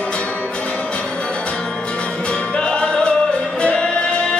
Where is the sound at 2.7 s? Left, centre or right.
Centre.